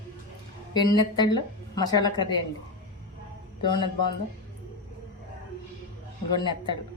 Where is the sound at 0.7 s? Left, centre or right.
Centre.